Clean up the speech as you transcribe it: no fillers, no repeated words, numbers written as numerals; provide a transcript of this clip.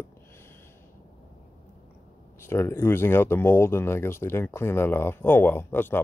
Started oozing out the mold, and I guess they didn't clean that off. Oh well, that's not